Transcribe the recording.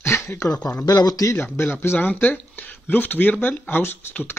Eccola qua, una bella bottiglia, bella pesante, Luftwirbel aus Stuttgart.